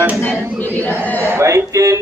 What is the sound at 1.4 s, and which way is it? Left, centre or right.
Speech, right.